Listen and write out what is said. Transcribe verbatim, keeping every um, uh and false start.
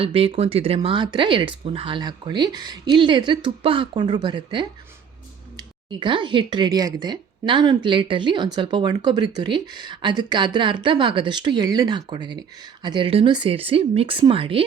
ಬೇಕು ಅಂತಿದ್ರೆ ಮಾತ್ರ ಎರಡು ಸ್ಪೂನ್ ಹಾಲು ಹಾಕ್ಕೊಳ್ಳಿ, ಇಲ್ಲದೇ ಇದ್ದರೆ ತುಪ್ಪ ಹಾಕ್ಕೊಂಡ್ರೂ ಬರುತ್ತೆ. ಈಗ ಹಿಟ್ಟು ರೆಡಿಯಾಗಿದೆ. ನಾನೊಂದು ಪ್ಲೇಟಲ್ಲಿ ಒಂದು ಸ್ವಲ್ಪ ಒಣಕೊಬ್ಬರಿ ತುರಿ, ಅದಕ್ಕೆ ಅದರ ಅರ್ಧ ಭಾಗದಷ್ಟು ಎಳ್ಳನ್ನು ಹಾಕ್ಕೊಂಡಿದ್ದೀನಿ. ಅದೆರಡನ್ನೂ ಸೇರಿಸಿ ಮಿಕ್ಸ್ ಮಾಡಿ.